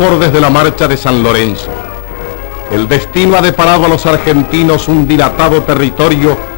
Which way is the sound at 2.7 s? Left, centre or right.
Centre.